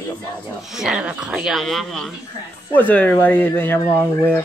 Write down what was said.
Your mama. Shut up, I call your mama. What's up, everybody? It's been here along with.